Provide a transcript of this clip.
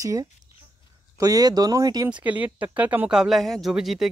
तो ये दोनों ही टीम्स के लिए टक्कर का मुकाबला है, जो भी जीतेगी।